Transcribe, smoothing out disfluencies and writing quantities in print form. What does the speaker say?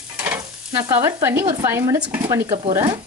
நான் கவர் பண்ணி ஒரு 5 மினிட்ஸ் குக் பண்ணிக்க போகிறேன்.